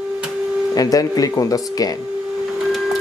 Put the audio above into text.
and then click on the scan.